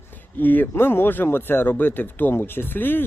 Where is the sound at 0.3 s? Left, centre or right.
Left.